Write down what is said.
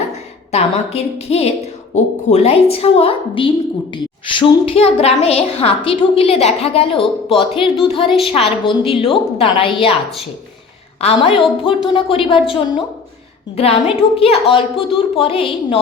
তামাকের ক্ষেত ও খোলাই ছাওয়া দিন কুটির। সুংঠিয়া গ্রামে হাতি ঢুকিলে দেখা গেল পথের দুধারে সারবন্দি লোক দাঁড়াইয়া আছে আমায় অভ্যর্থনা করিবার জন্য। গ্রামে ঢুকিয়া অল্প দূর পরেই।